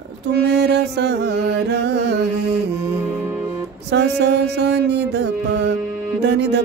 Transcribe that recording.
तू मेरा सहारा है। सा सा सा नि ध पा ध नि ध।